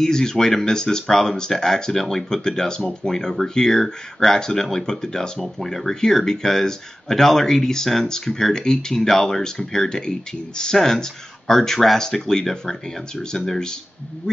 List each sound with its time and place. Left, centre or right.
0.0 s speech: centre
10.8 s speech: centre
14.3 s a sound: centre